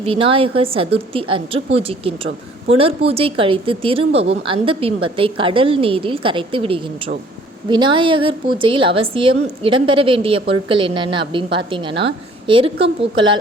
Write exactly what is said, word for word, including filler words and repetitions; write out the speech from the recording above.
விநாயகர் சதுர்த்தி அன்று பூஜிக்கின்றோம். புனர்பூஜை கழித்து திரும்பவும் அந்த பிம்பத்தை கடல் நீரில் கரைத்து விடுகின்றோம். விநாயகர் பூஜையில் அவசியம் இடம்பெற வேண்டிய பொருட்கள் என்னென்ன அப்படின்னு பார்த்தீங்கன்னா, எருக்கம் பூக்களால்.